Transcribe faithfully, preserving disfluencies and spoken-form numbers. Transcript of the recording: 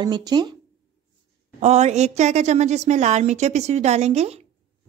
मिर्चें और एक चाय का चम्मच इसमें लाल मिर्चें पिसी हुई डालेंगे।